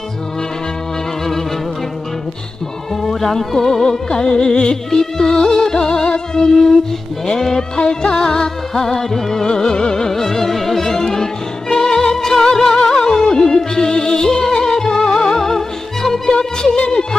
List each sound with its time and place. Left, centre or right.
3.0 s speech: centre
4.1 s music: left
8.7 s music: centre
12.7 s music: left
16.3 s music: left